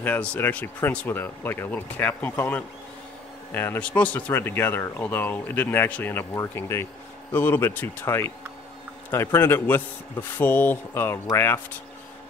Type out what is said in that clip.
It actually prints with a little cap component, and they're supposed to thread together, although it didn't actually end up working. They're a little bit too tight. I printed it with the full raft.